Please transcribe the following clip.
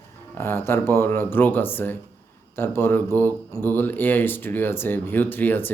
তারপর গ্রোক আছে, তারপর গুগল এআই স্টুডিও আছে, ভিউ 3 আছে।